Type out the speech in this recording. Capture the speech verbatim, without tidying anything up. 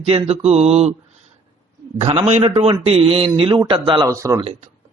ఘనమైనటువంటి నిలువుటద్దాలు అవసరం లేదు.